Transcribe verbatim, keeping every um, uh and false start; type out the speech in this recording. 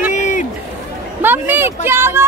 Mummy क्या?